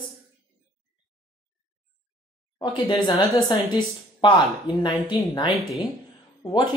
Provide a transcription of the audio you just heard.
Okay, there is another scientist, Pal, in 1919. What he